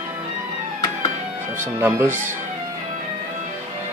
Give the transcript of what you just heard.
Have some numbers.